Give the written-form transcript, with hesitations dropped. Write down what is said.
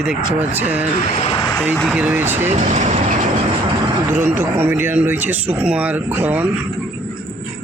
দেখতে পাচ্ছেন, এইদিকে রয়েছে দুরন্ত কমেডিয়ান রয়েছে সুকুমার করণ।